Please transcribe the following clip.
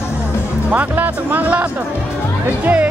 Maklahdo, maklahdo. AJ,